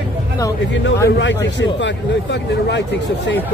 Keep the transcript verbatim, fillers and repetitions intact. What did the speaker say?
No, If you know the writings, in fact, in fact, the writings of Saint.